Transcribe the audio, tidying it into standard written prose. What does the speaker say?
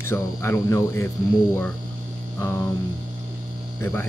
So I don't know if more, if I